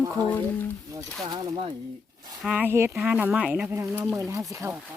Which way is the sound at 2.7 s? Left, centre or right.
Right.